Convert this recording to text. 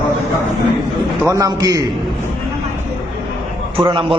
তোমার নাম কি? পুরো নাম বলো।